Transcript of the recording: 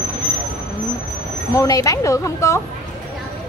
Mùa này bán được không cô?